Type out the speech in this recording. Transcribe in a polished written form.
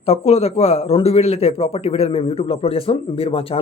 తక్కువలో తక్కువ 2 వీడియోలు అయితే ప్రాపర్టీ వీడియోలు మేము యూట్యూబ్లో అప్లోడ్ చేస్తాం. మీరు మా ఛానల్.